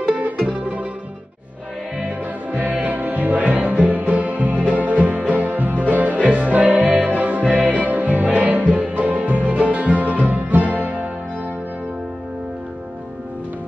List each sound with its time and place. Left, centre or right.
0.0 s music: right
2.0 s music: right